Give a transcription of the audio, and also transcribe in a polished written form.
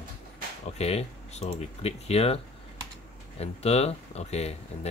Okay, so we click here, enter. Okay, and